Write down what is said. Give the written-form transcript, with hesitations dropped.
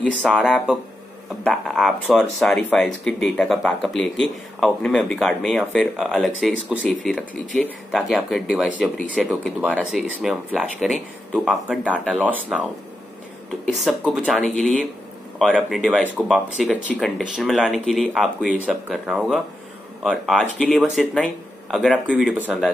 ये सारा ऐप्स और सारी फाइल्स के डेटा का बैकअप लेके आप अपने मेमोरी कार्ड में या फिर अलग से इसको सेफली रख लीजिए, ताकि आपका डिवाइस जब रीसेट होकर दोबारा से इसमें हम फ्लैश करें तो आपका डाटा लॉस ना हो। तो इस सब को बचाने के लिए और अपने डिवाइस को वापस एक अच्छी कंडीशन में लाने के लिए आपको ये सब करना होगा। और आज के लिए बस इतना ही। अगर आपको वीडियो पसंद आए।